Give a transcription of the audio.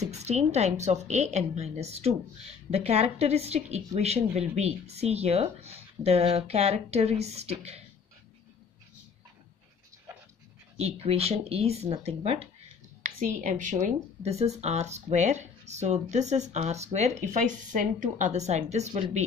16 times of a n minus 2. The characteristic equation will be, see here, the characteristic equation is nothing but, see, I'm showing this is r square. So this is r square. If I send to other side, this will be